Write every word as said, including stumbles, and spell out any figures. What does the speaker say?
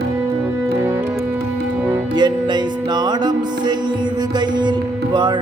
என்னை ஸ்நானம் செய்து கையில்.